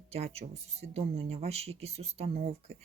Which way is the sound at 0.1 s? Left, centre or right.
Right.